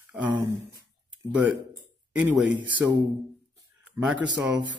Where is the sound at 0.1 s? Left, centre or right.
Centre.